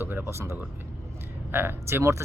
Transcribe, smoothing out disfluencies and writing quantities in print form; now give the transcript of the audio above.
করে পছন্দ করবে। হ্যাঁ, যে মরতে।